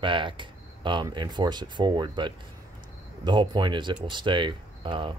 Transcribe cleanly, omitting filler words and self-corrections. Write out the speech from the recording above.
Back and force it forward, but the whole point is it will stay.